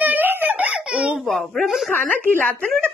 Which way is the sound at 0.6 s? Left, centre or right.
Right.